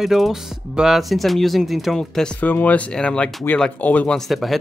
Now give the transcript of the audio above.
those, but since I'm using the internal test firmwares and we are like always one step ahead